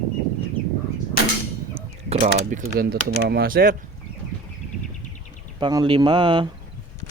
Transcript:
Grabe kaganda ito, mga master. Panglima.